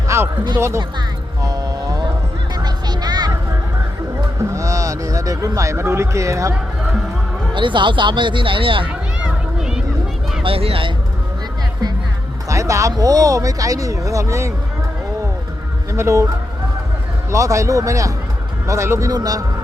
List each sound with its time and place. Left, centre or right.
0.1 s a sound: right
1.4 s music: right
4.4 s speech: right
7.5 s speech: right
8.9 s a sound: centre
10.4 s speech: right
12.5 s speech: right
15.9 s speech: right
17.3 s a man's voice: right